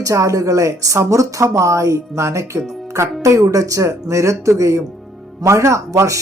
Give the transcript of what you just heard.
ചാലുകളെ സമൃദ്ധമായി നനയ്ക്കുന്നു. കട്ടയുടച്ച് നിരത്തുകയും മഴ.